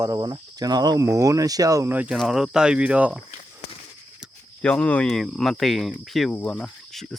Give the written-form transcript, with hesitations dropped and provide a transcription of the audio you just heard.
တော့ပေါ့နော်။ ကျွန်တော်တို့ မိုးနဲ့လျှောက်တော့ ကျွန်တော်တို့တိုက်ပြီးတော့ ပြောမလို့ရင် မတင်ဖြစ်ဘူးပေါ့နော်။